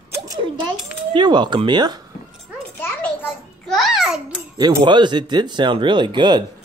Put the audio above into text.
Thank you, Daddy. You're welcome, Mia. Oh, that was good. It was. It did sound really good.